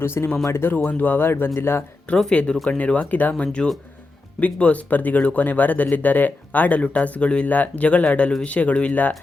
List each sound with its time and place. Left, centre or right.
0.0 s speech: left
2.0 s speech: centre
3.3 s speech: centre